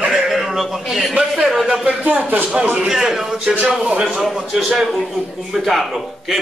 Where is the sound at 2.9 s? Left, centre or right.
Centre.